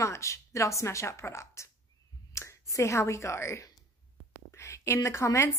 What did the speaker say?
Much that I'll smash out product. See how we go. In the comments,